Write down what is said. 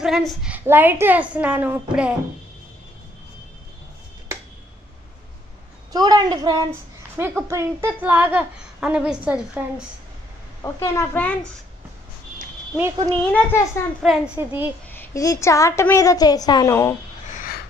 Friends, light వేస్తున్నాను ఇప్పుడే. చూడండి ఫ్రెండ్స్, మీకు ప్రింట్ లాగా అనిపిస్తుంది ఫ్రెండ్స్. ఓకేనా ఫ్రెండ్స్? మీకు నేనే చేశాను ఫ్రెండ్స్. ఇది చార్ట్ మీద చేశాను.